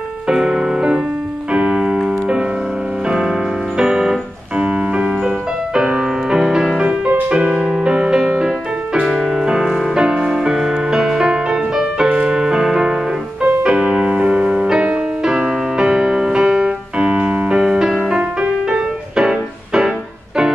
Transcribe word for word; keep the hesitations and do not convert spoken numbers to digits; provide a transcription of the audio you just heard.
(no speech)